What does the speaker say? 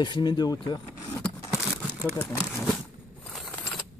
Filmer de hauteur. Quoi qu'attends.